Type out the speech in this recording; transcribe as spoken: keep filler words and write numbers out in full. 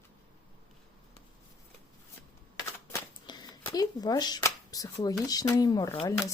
І ваш психологічний, моральний.